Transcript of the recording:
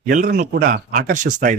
ಎಲ್ಲರನ್ನೂ ಕೂಡ ಆಕರ್ಷಿಸ್ತಾ ಇದೆ.